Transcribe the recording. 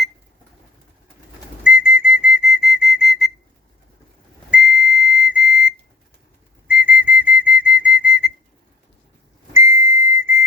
(no speech)